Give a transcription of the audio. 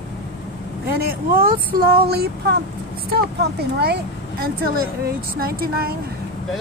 And it will slowly pump, still pumping, right? Until it reaches 99.